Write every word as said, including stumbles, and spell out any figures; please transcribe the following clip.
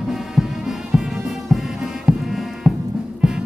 (no speech)